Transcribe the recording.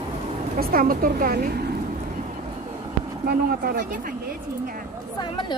Basta motor gani. Mano nga para to? 3蚊。